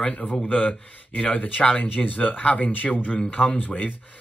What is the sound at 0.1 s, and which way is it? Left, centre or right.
A man's voice, left.